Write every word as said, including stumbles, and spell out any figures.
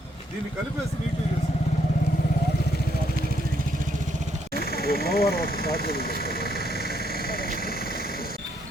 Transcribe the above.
దీన్ని కలిపేసి నీట్ చేసి సోమవారం ఒక స్టార్ట్ చేస్తాను.